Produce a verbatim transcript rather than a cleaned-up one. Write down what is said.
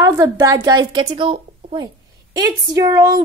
The bad guys get to go away. It's your old.